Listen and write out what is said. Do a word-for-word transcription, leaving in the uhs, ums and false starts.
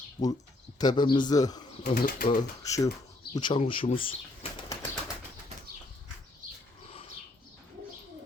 Bu tepemizde şey uçan kuşumuz.